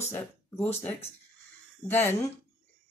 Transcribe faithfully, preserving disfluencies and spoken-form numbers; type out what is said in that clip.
glow sticks. Then.